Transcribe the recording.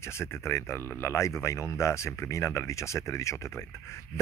17:30, la live va in onda sempre Milan dalle 17 alle 18:30.